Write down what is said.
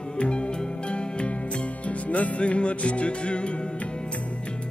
There's nothing much to do.